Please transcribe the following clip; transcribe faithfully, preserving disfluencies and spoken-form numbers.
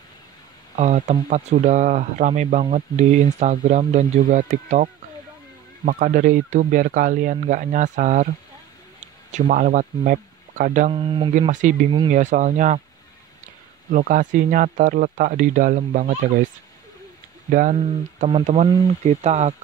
Uh, tempat sudah ramai banget di Instagram dan juga TikTok. Maka dari itu biar kalian gak nyasar, cuma lewat map, kadang mungkin masih bingung ya, soalnya lokasinya terletak di dalam banget ya guys. Dan teman-teman, kita akan